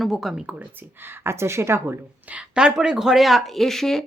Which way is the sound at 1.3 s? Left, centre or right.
Right.